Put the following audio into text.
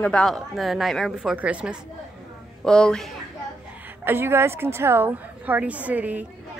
About the Nightmare Before Christmas. Well, as you guys can tell, Party City.